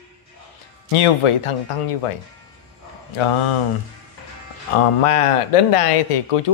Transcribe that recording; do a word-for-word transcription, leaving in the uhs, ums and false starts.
Nhiều vị thần tăng như vậy. À, à, mà đến đây thì cô chú.